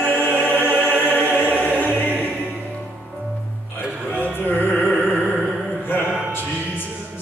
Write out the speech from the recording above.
I'd rather have Jesus.